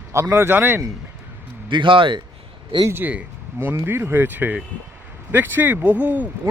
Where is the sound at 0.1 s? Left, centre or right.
Right.